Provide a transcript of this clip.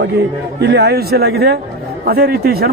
ಇಲ್ಲಿ ಆಯೋಜಿಸಲಾಗಿದೆ. ಅದೇ ರೀತಿ.